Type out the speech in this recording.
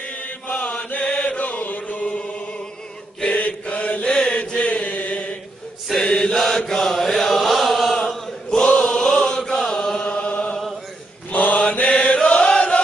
माने रो रो के कलेजे से लगाया होगा, माने रो।